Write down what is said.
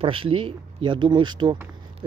Прошли, я думаю, что.